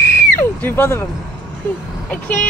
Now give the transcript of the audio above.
Do both of them. I can't.